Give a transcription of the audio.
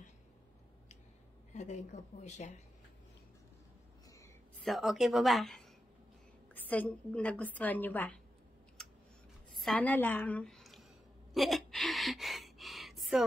Gagawin ko po siya. So, okay ba ba? Nagustuhan niyo ba? Sana lang. So,